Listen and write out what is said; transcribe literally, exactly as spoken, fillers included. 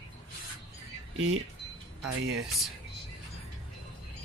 Y ahí es.